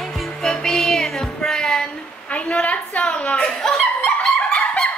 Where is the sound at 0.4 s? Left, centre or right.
Centre.